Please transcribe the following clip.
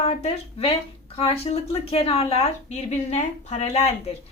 Vardır ve karşılıklı kenarlar birbirine paraleldir.